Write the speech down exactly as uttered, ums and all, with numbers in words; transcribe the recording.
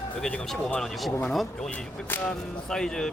여기 지금 십오만 원이고. 십오만 원. 요건 이제 육백 그램 사이즈.